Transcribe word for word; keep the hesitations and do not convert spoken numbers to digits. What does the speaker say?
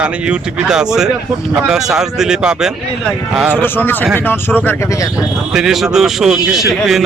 ইউটিউবিতে আছে, আপনারা সার্চ দিলে পাবেন। আর শুধু সঙ্গীত শিল্পী নন, সুরকার গীতিকার। তিনি শুধু সঙ্গীত শিল্পী।